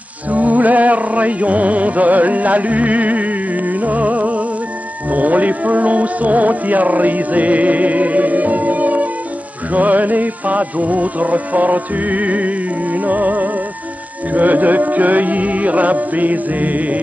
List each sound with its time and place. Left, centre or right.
0.3 s music: right